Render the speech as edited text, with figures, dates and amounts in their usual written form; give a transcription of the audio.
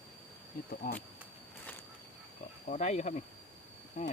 นี่ตัวอ่อน ก็พอได้อยู่ครับนี่